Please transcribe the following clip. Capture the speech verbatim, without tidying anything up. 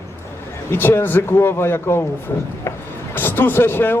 I cięży głowa jak ołów. Krztuszę się.